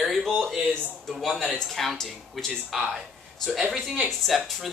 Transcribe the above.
Variable is the one that it's counting, which is I. So everything except for